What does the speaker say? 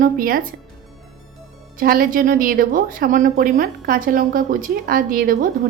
পেঁয়াজ, ঝালের জন্য দিয়ে দেবো সামান্য পরিমাণ কাঁচা লঙ্কা কুচি আর দিয়ে দেবো।